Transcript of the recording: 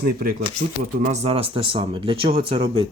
Приклад. Тут от у нас зараз те саме. Для чого це робити?